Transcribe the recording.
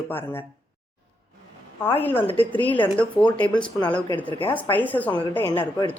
பாருங்கள். ஆயில் வந்துட்டு 3லேருந்து 4 table spoon அளவுக்கு எடுத்திருக்கேன். ஸ்பைசஸ் உங்ககிட்ட என்ன இருக்கோ எடுத்து.